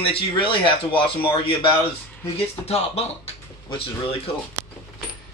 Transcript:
That you really have to watch them argue about is who gets the top bunk, which is really cool.